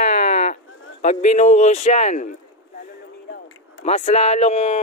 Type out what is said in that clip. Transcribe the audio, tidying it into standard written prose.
Pag binuhos yan, mas lalong